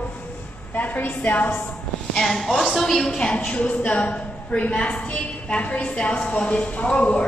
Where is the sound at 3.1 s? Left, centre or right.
Left.